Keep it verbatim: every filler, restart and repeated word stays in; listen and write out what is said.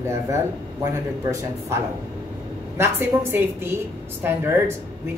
Level one hundred percent follow. Maximum safety standards with